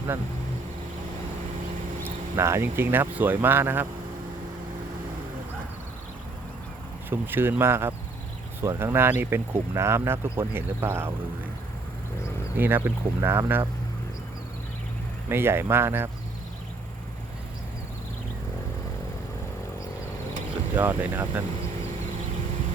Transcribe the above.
นั่น หนาจริง ๆ นะครับ สวยมากนะครับ ชุ่มชื่นมากครับ ส่วนข้างหน้านี่เป็นขุมน้ำนะครับ ทุกคนเห็นหรือเปล่าเอ่ยนี่นะเป็นขุมน้ำนะครับ ไม่ใหญ่มากนะครับ สุดยอดเลยนะครับท่าน